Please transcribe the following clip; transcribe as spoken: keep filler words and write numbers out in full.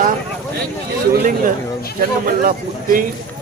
Shivalinga Channamalla Putti.